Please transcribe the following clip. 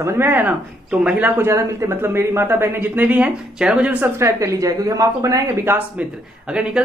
समझ में आया ना? तो महिला को ज्यादा मिलते, मतलब मेरी माता बहनें जितने भी हैं, चैनल को जरूर सब्सक्राइब कर लीजिए, क्योंकि हम आपको बनाएंगे विकास मित्र। अगर निकल।